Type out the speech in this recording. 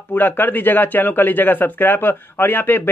पूरा कर दीजिएगा, चैनल कर लीजिएगा सब्सक्राइब और यहाँ पे।